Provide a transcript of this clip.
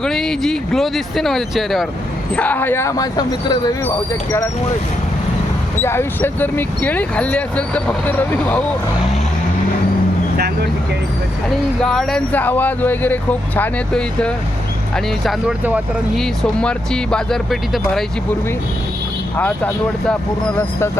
सगळी जी ग्लो दिसते ना माझ्या चेहऱ्यावर, या या माझ्या मित्र रवी भाऊच्या केळांमुळे. म्हणजे आयुष्यात जर मी केळी खाल्ली असेल तर फक्त रवी भाऊ. चांदवडची केळी. आणि गाड्यांचा आवाज वगैरे खूप छान येतो इथं. आणि चांदवडचं वातावरण, ही सोमवारची बाजारपेठ इथं भरायची पूर्वी. हा चांदवडचा पूर्ण रस्ता.